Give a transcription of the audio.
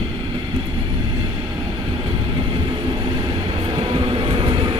(no speech)